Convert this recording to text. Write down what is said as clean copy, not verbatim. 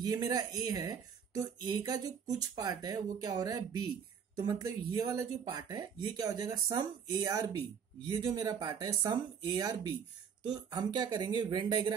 ये मेरा ए है, तो ए का जो कुछ पार्ट है वो क्या हो रहा है बी, तो मतलब ये वाला जो पार्ट है ये क्या हो जाएगा सम A R B. ये जो मेरा पार्ट है सम A R B, तो हम क्या करेंगे वेन डायग्राम।